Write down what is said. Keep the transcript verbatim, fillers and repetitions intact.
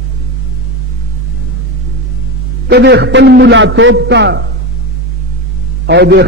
ته د خپل ملاتوب ته او د.